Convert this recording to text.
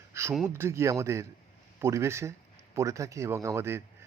সমুদ্রে গিয়ে আমাদের পরিবেশে পড়ে থাকে এবং আমাদের।